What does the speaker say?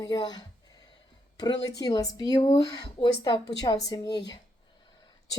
Я прилетіла з бігу. Ось так почався мій.